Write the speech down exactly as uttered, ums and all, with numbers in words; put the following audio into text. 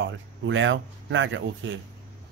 ดูแล้วน่าจะโอเค